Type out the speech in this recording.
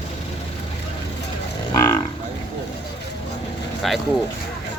ขายคู่